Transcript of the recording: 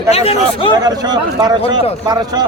1100, 1100, 1200, 1200।